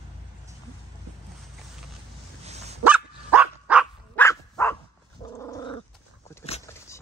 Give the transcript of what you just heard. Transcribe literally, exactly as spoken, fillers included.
こっちこっちこっち。